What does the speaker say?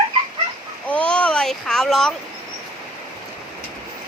โอ้ยขาวร้อง